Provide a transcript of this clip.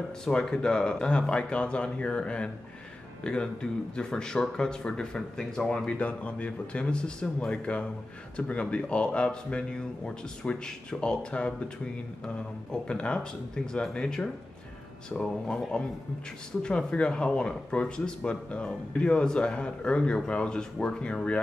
So I could have icons on here, and they're gonna do different shortcuts for different things I want to be done on the infotainment system, like to bring up the all apps menu or to switch to alt tab between open apps and things of that nature. So I'm still trying to figure out how I want to approach this, but videos I had earlier where I was just working and reacting.